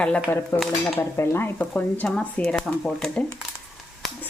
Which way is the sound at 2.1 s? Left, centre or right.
Centre.